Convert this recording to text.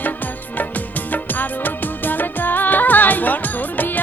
হাঁস মুরগি আরো দুধাল গাই। তারপর? তোর বিয়া।